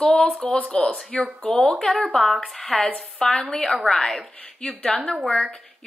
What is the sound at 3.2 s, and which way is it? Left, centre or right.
Speech, centre.